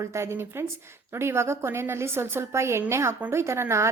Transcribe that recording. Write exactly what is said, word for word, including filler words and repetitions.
ಇದ್ದೀನಿ ಫ್ರೆಂಡ್ಸ್. ನೋಡಿ, ಇವಾಗ ಕೊನೆಯಲ್ಲಿ ಸ್ವಲ್ಪ ಸ್ವಲ್ಪ ಎಣ್ಣೆ ಹಾಕ್ಕೊಂಡು ಈ ಥರ.